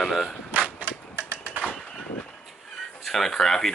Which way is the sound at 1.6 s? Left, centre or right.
Centre.